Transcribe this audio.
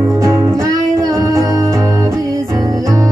My love is alive.